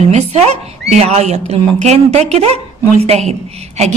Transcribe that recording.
بلمسها بيعيط، المكان ده كده ملتهب. هجيب.